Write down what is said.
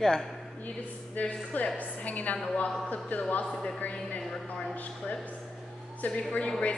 Yeah. You just, there's clips hanging on the wall, clipped to the wall, see the green and orange clips. So before you raise